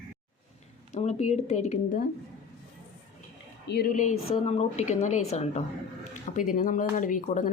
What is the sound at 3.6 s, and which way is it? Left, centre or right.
Speech, left.